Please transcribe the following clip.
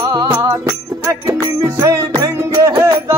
এক নিমিষেই ভেঙ্গে।